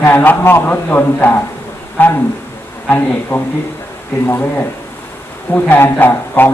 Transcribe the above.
แทนรับมอบรถยนต์จากท่านพันเอกทรงทิพย์ พิมเวช ผู้แทนจากกอง